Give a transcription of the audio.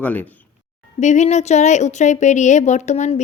বিভিন্ন চড়াই উতরাই পেরিয়ে বর্তমান।